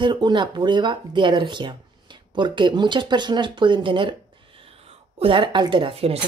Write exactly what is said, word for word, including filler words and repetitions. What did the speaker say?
Una prueba de alergia, porque muchas personas pueden tener o dar alteraciones.